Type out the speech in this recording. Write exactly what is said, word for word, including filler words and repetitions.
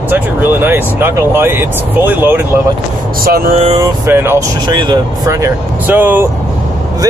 It's actually really nice. Not gonna lie, it's fully loaded, like sunroof, and I'll show you the front here. So